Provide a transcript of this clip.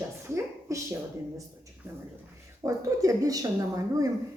Час є, і ще один листочок намалюю. Ось тут я більше намалюю.